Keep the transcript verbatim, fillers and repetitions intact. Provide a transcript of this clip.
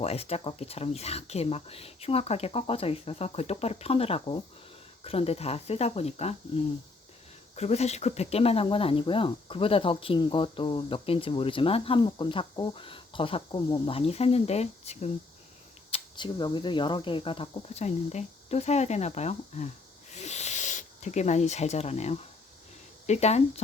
S자 꺾기처럼 이상하게 막 흉악하게 꺾어져 있어서 그걸 똑바로 펴느라고 그런데 다 쓰다 보니까 음. 그리고 사실 그 백 개만 한 건 아니고요. 그보다 더 긴 거 또 몇 개인지 모르지만 한 묶음 샀고 더 샀고 뭐 많이 샀는데 지금, 지금 여기도 여러 개가 다 꼽혀져 있는데 또 사야 되나 봐요. 아, 되게 많이 잘 자라네요. 일단.